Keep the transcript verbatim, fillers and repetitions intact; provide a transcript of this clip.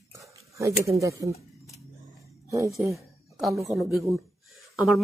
এই দেখেন দেখেন, এই যে কালো কালো বেগুন। আমার।